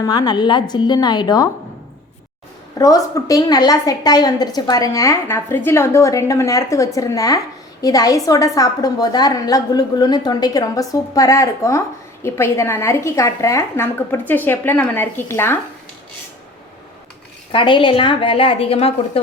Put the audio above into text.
நல்லா ஜில்லுன்னு ஆகிடும். ரோஸ் புட்டிங் நல்லா செட் ஆகி வந்துருச்சு பாருங்கள். நான் ஃப்ரிட்ஜில் வந்து ஒரு 2 மணி நேரத்துக்கு வச்சுருந்தேன். இது ஐஸோடு சாப்பிடும்போது தான் நல்லா குளு குளுன்னு தொண்டைக்கு ரொம்ப சூப்பராக இருக்கும். இப்போ இதை நான் நறுக்கி காட்டுறேன். நமக்கு பிடிச்ச ஷேப்பில் நம்ம நறுக்கிக்கலாம். கடையிலெல்லாம் விலை அதிகமாக கொடுத்து.